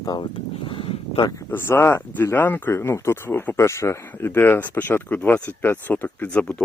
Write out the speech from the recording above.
Ставити. Так, за ділянкою, ну тут, по-перше, йде спочатку 25 соток під забудову.